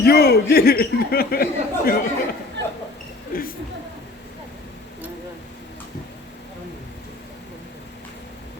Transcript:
Yugi.